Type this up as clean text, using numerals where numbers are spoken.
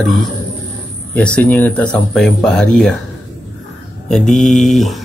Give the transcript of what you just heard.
Hari, biasanya tak sampai 4 hari lah. Jadi.